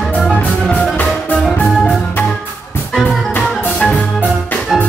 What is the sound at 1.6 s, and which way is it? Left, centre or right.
Music, left.